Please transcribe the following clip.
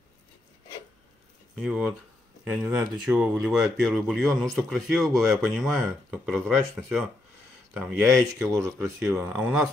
И вот, я не знаю, для чего выливают первый бульон. Ну, чтобы красиво было, я понимаю, чтобы прозрачно, все. Там яички ложат красиво. А у нас